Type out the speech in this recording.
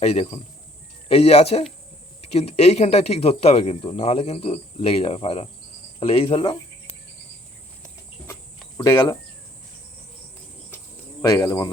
এই দেখুন, এই যে আছে, কিন্তু এইখানটায় ঠিক ধরতে হবে কিন্তু, নাহলে কিন্তু লেগে যাবে পায়রা। তাহলে এই ধরলাম, উঠে গেল, হয়ে গেল বন্ধু।